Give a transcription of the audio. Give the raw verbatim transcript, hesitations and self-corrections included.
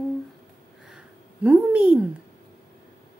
Moomin.